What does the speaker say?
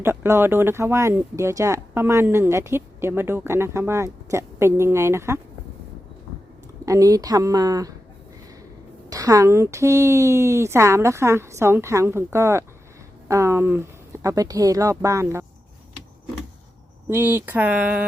รอดูนะคะว่าเดี๋ยวจะประมาณ1อาทิตย์ เดี๋ยวมาดูกันนะคะว่าจะเป็นยังไงนะคะ อันนี้ทำมา ถังที่3แล้วค่ะ2ถังผมก็ เอาไปเทรอบบ้านแล้ว นี่ค่ะ